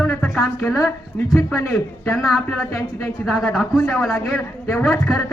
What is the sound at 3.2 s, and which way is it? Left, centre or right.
Speech, centre.